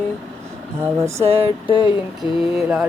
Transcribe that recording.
அவர் செட்டையின் கீழ்.